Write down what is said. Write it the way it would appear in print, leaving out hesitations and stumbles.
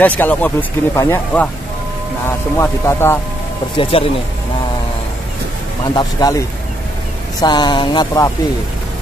Guys, kalau mobil segini banyak, wah, nah semua ditata berjajar ini. Nah, mantap sekali, sangat rapi.